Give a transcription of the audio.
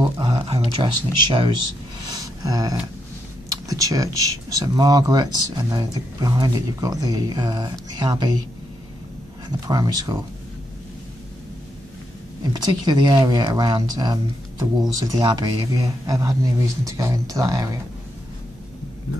Home address, and it shows the church St Margaret's, and behind it you've got the Abbey and the primary school. In particular, the area around the walls of the Abbey. Have you ever had any reason to go into that area? No.